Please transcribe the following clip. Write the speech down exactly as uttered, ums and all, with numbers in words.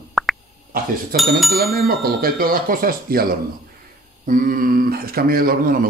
Hacéis exactamente lo mismo, colocáis todas las cosas y al horno. Mm, es que a mí el horno no me